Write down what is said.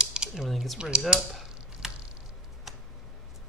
Everything gets readied up.